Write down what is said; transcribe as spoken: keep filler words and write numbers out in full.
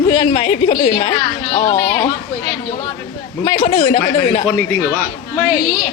เพื่อนไหมมีคนอื่นไหมอ๋อ ไม่คนอื่นนะคนอื่นอะ คนจริงๆหรือว่า ไม่